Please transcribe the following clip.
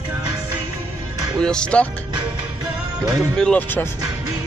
We are stuck in the middle of traffic.